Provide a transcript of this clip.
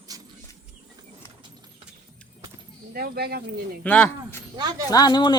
না না নিমুনি।